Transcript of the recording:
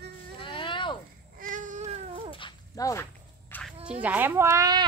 Sao? Đâu? Chị giải em hoa.